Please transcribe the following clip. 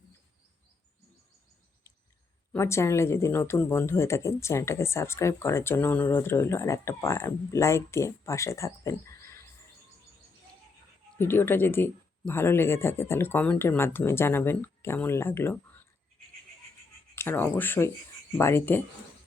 আমার চ্যানেলে যদি নতুন বন্ধু হয়ে থাকেন, চ্যানেলটাকে সাবস্ক্রাইব করার জন্য অনুরোধ রইল, আর একটা লাইক দিয়ে পাশে থাকবেন। ভিডিওটা যদি ভালো লেগে থাকে তাহলে কমেন্টের মাধ্যমে জানাবেন কেমন লাগলো। আর অবশ্যই বাড়িতে।